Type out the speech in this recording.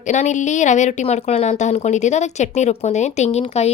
ನಾನಿಲ್ಲಿ ರವೆ ರೊಟ್ಟಿ ಮಾಡ್ಕೊಳ್ಳೋಣ ಅಂತ ಅಂದ್ಕೊಂಡಿದ್ದಿದ್ದು. ಅದಕ್ಕೆ ಚಟ್ನಿ ರುಬ್ಕೊಂಡಿದ್ದೀನಿ. ತೆಂಗಿನಕಾಯಿ.